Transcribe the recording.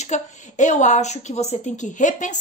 Eu acho que você tem que repensar.